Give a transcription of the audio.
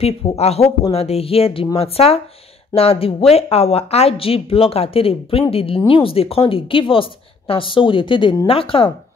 People, I hope una dey hear the matter. Na the way our IG blogger take dey bring the news dey come dey give us, na so we dey take dey knack am.